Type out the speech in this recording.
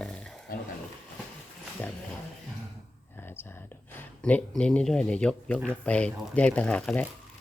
สาธุ นี่ด้วยเนี่ย ยกไปแยกต่างหากก็ได้